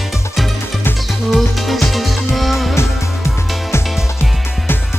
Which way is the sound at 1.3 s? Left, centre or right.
Centre.